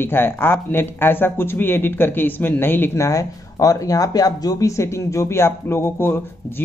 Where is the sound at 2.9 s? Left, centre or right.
Left.